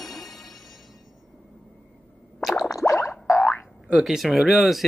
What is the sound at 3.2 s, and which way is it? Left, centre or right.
Boing, left.